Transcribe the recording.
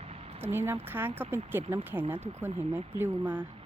ตอนนี้น้ำค้างก็เป็นเกล็ดน้ำแข็งนะทุกคนเห็นไหมปลิวมา